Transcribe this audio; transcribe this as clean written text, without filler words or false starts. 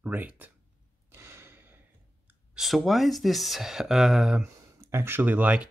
rate. So why is this actually like